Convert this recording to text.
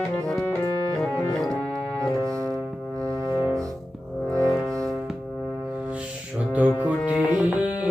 শত কোটি।